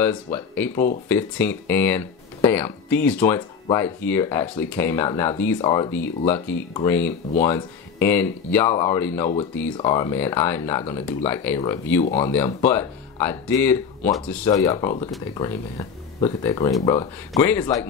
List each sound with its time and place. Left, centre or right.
0.0 s speech: centre
9.3 s speech: left
12.0 s speech: left
12.6 s speech: centre